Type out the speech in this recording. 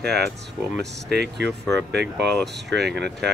Cats will mistake you for a big ball of string and attack.